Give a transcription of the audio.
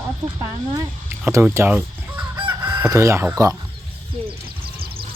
Ob tug cawv, ob tug yam hauv ko.